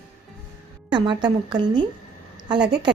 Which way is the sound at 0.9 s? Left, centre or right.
Centre.